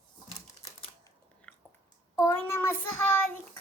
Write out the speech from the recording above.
Oynaması harika.